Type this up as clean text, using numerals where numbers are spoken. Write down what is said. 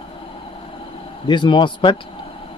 This MOSFET.